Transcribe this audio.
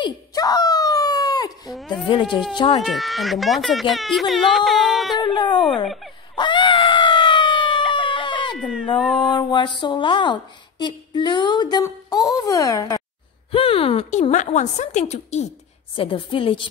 Charge! The villagers charged, and the monster got even louder roar. Ah! The roar was so loud, it blew them over. It might want something to eat, said the village.